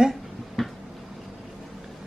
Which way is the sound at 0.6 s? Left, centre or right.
Centre.